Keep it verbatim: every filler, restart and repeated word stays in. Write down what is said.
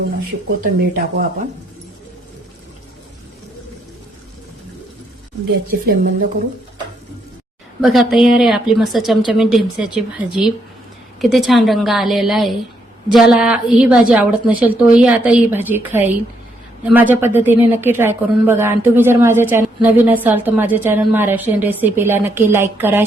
अशी कोथिंबीर टाकू आपण. गॅसची फ्लेम बंद करू. बघा, तयार आहे आपली मस्त चमचमीत ढेमसाची भाजी. किती छान रंग आलेला आहे. ज्याला ही भाजी आवडत नसेल तोही आता ही भाजी खाईल. माझ्या पद्धतीने नक्की ट्राय करून बघा. आणि तुम्ही जर माझ्या चॅनल नवीन असाल तर माझ्या चॅनल महाराष्ट्रीयन रेसिपीला नक्की लाईक करा.